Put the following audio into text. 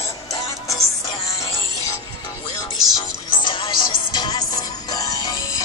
Up at the sky, we'll be shooting stars just passing by.